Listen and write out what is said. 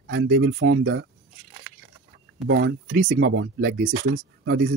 and they will form the bond, 3 sigma bond like this, students. Now this is